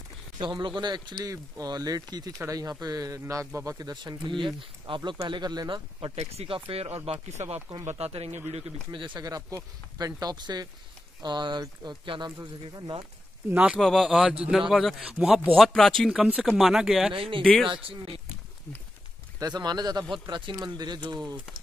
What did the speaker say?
तो हम लोगों ने एक्चुअली लेट की थी चढ़ाई यहाँ पे नाग बाबा के दर्शन के लिए। आप लोग पहले कर लेना, और टैक्सी का फेयर और बाकी सब आपको हम बताते रहेंगे वीडियो के बीच में। जैसे अगर आपको पेंटॉप से क्या नाम था उस जगह का, नाथ बाबा, आज नाथ बाबा वहाँ बहुत प्राचीन कम से कम माना गया है। नहीं, प्राचीन नहीं, तो ऐसा माना जाता है बहुत प्राचीन मंदिर है जो।